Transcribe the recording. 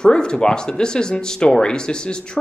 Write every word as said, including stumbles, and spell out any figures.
Prove to us that this isn't stories, this is truth.